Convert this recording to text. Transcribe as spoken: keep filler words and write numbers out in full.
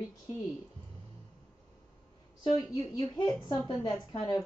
Rekeyed. So you, you hit something that's kind of